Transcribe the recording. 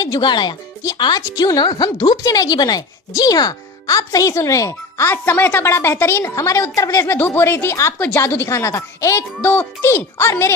एक जुगाड़ आया कि आज क्यों ना हम धूप से मैगी बनाएं। जी हाँ, आप सही सुन रहे हैं। आज समय था बड़ा बेहतरीन, हमारे उत्तर प्रदेश में धूप हो रही थी, आपको जादू दिखाना था। 1 2 3 और मेरे।